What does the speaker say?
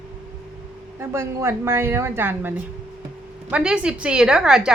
แล้วเบิ่งงวดใหม่แล้วอาจารย์มานี่ วันที่14เด้อค่ะอาจารย์